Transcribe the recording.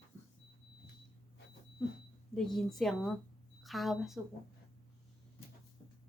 ได้ยินเสียงข้าวไหมสุกแล้ว